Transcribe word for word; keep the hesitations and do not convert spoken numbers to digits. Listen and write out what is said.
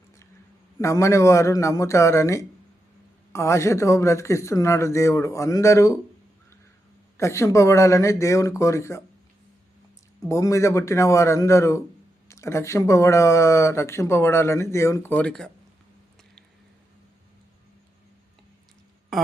నమ్మని వారు నమ్ముతారని ఆశతో బ్రతికిస్తున్నాడు దేవుడు. అందరూ రక్షింపబడాలని దేవుని కోరిక. భూమి మీద పుట్టిన వారందరూ రక్షింపబడ రక్షింపబడాలని దేవుని కోరిక.